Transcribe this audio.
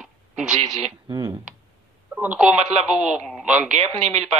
जी जी। उनको मतलब वो गैप नहीं मिल पा।